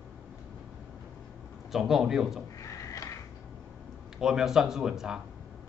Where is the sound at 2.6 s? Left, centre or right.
Left.